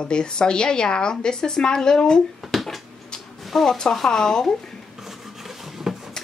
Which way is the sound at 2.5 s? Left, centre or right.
Centre.